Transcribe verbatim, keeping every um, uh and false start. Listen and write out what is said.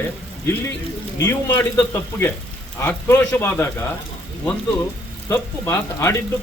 ಇಲ್ಲಿ ನೀವು ಮಾಡಿದ ತಪ್ಪಿಗೆ ಆಕ್ರೋಶವಾದಾಗ ಒಂದು ತಪ್ಪು ಮಾತು ಆಡಿದ್ದು.